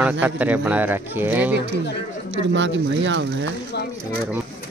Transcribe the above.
खातर बना रखी है। तेरी माँ की माई आवे है। और।